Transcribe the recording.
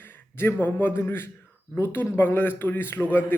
যে মোহাম্মদ ইউনূস নতুন বাংলাদেশ তৈরির স্লোগান দিয়ে।